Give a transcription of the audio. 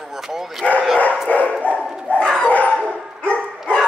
We're holding it, yeah.